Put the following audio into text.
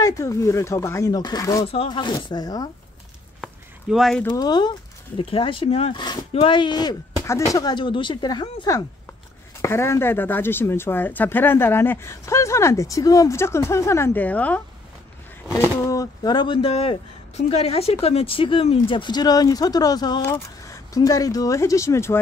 화이트 비율을 더 많이 넣어서 하고 있어요. 이 아이도 이렇게 하시면, 이 아이 받으셔가지고 놓으실 때는 항상 베란다에다 놔주시면 좋아요. 자, 베란다 안에 선선한데, 지금은 무조건 선선한데요. 그래도 여러분들 분갈이 하실 거면 지금 이제 부지런히 서둘러서 분갈이도 해주시면 좋아요.